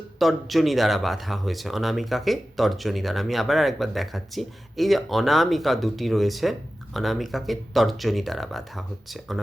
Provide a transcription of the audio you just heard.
তর্জনী দ্বারা বাঁধা হয়েছে, অনামিকাকে তর্জনী দ্বারা। আমি আবার আরেকবার দেখাচ্ছি, এই যে অনামিকা দুটি রয়েছে, অনামিকাকে তর্জনী দ্বারা বাঁধা হচ্ছে।